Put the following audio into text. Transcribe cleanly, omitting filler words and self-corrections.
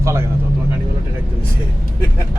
লাগে না তো, তোমার কার্নিভালের টাকা দিতে।